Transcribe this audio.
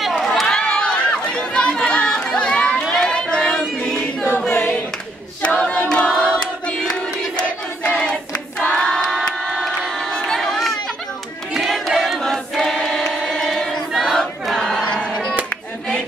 Let them lead the way. Show them all the beauty they possess inside. Give them a sense of pride and make